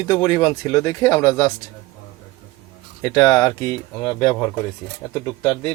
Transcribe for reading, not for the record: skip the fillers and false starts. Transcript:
পরিমাণ ছিল দেখে আমরা জাস্ট এটা আর কি আমরা ব্যবহার করেছি, এতটুক তার দিয়ে।